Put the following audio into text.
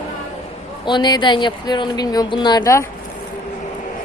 O neyden yapılıyor onu bilmiyorum. Bunlar da.